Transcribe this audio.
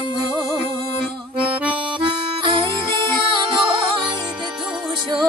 Ajde, Jano, ajde dušo.